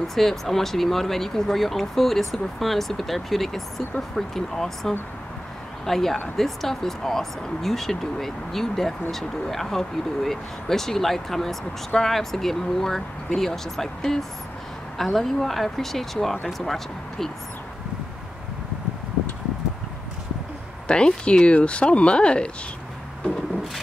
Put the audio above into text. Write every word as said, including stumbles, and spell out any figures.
Tips. I want you to be motivated. You can grow your own food. It's super fun. It's super therapeutic. It's super freaking awesome. Like, yeah, this stuff is awesome. You should do it. You definitely should do it. I hope you do it. Make sure you like, comment, subscribe to get more videos just like this. I love you all. I appreciate you all. Thanks for watching. Peace. Thank you so much.